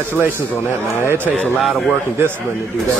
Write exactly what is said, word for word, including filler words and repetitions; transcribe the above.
Congratulations on that, man. It takes a lot of work and discipline to do that.